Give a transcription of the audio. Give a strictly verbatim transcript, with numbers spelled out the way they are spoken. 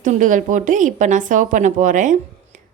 துண்டுகள் போட்டு இப்போ நான் சர்வ் பண்ண போகிறேன்.